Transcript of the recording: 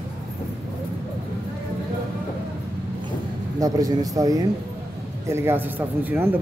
La presión está bien, el gas está funcionando.